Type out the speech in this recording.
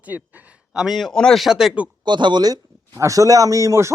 আমি ওনার সাথে একটু কথা বলি। আসলে আমি ইমোশন।